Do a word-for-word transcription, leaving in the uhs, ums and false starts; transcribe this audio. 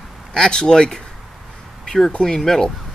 That's like pure clean metal.